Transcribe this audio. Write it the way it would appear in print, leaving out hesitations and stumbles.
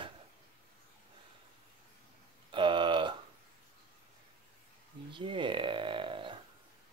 Yeah.